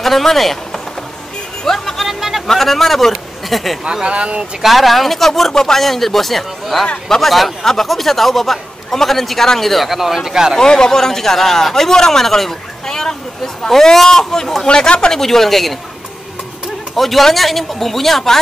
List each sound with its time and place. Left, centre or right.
0.0 s speech: centre
1.6 s speech: centre
2.0 s a sound: centre
2.4 s speech: centre
3.8 s speech: right
4.6 s speech: centre
9.8 s speech: centre
10.6 s speech: left
14.7 s speech: left
15.1 s speech: centre
16.9 s speech: centre